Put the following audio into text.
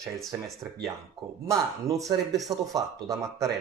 C'è il semestre bianco, ma non sarebbe stato fatto da Mattarella.